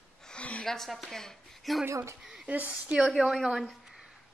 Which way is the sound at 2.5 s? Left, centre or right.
Right.